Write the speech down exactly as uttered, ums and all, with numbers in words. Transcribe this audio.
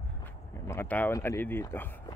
May mga tao na ali dito.